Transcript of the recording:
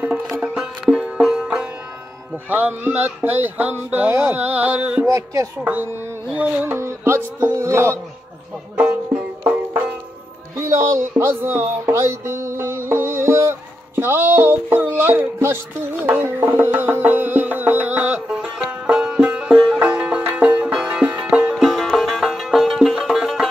Muhammed Peygamber din yolun açtı. Bilal azan aydı, kafirler kaçtı.